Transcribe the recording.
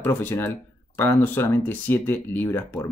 Profesional pagando solamente 7 libras por mes.